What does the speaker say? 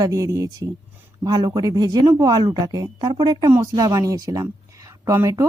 দিয়ে দিয়েছি। ভালো করে ভেজে নেবো আলুটাকে। তারপরে একটা মশলা বানিয়েছিলাম, টমেটো।